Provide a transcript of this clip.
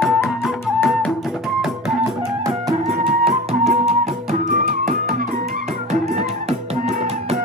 (no speech)